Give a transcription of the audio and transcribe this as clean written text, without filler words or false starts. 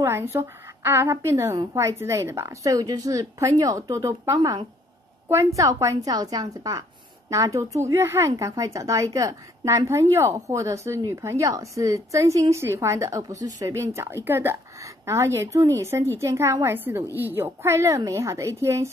然说啊，他变得很坏之类的吧。所以我就是朋友多多帮忙关照关照这样子吧。然后就祝约翰赶快找到一个男朋友或者是女朋友，是真心喜欢的，而不是随便找一个的。然后也祝你身体健康，万事如意，有快乐美好的一天。